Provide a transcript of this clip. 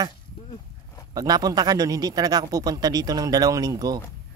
Pag napunta ka doon, hindi talaga ako pupunta dito ng 2 linggo.